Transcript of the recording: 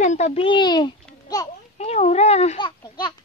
Ang tabi. Ay, ora.